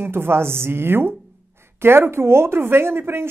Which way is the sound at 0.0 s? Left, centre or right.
Right.